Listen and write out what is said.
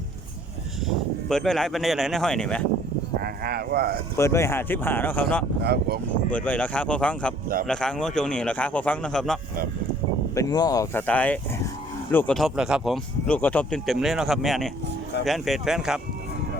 เปิดไว้หลายปันไดไหนในห้อยนี่ไหม หาว่า เปิดไว้55เนาะครับเนาะ ครับผม เปิดไว้ราคาพอฟังครับ ครับ ราคางัวช่วงนี้ราคาพอฟังนะครับเนาะ ครับ เป็นงัวออกสไตล์ลูกกระทบแล้วครับ ผมลูกกระทบเต็มๆเลยเนาะครับแม่นี่แฟนเพจแฟนครับ